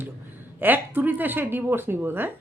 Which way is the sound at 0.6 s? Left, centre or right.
Right.